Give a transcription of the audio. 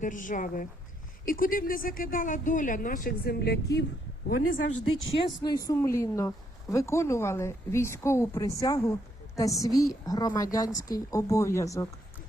Держави. І куди б не закидала доля наших земляків, вони завжди чесно і сумлінно виконували військову присягу та свій громадянський обов'язок.